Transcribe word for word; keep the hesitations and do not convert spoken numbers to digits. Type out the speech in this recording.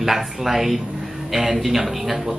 Landslide. And yun nga, mag-ingat po.